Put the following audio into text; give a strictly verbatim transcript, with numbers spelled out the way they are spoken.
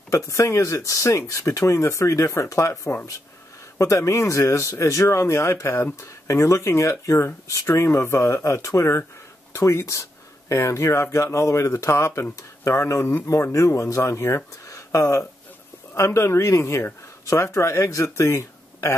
But the thing is, it syncs between the three different platforms. What that means is, as you're on the iPad and you're looking at your stream of uh, uh, Twitter tweets, and here I've gotten all the way to the top and there are no more new ones on here. Uh, I'm done reading here. So after I exit the